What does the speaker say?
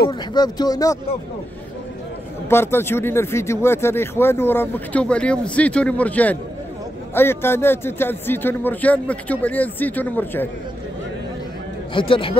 الحباب توعنا بارطاجيو لينا الفيديوهات الاخوان، وراه مكتوب عليهم الزيتون مرجان. اي قناة تاع الزيتون مرجان مكتوب عليها الزيتون مرجان. حتى الحباب.